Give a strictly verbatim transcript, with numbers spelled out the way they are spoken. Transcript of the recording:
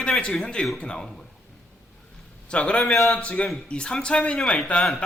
때문에 지금 현재 이렇게 나오는 거예요. 자, 그러면 지금 이 삼 차 메뉴만 일단.